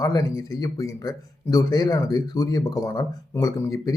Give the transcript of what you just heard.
நாளில் நீங்கள் செய்ய போகின்ற இந்த ஒரு செயலானது சூரிய பகவானால் உங்களுக்கு மிகப்பெரிய